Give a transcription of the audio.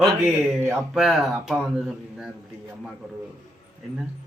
Okay, அப்பா வந்து சொல்லியிருந்தார் இப்படி அம்மாவுக்கு ஒரு என்ன?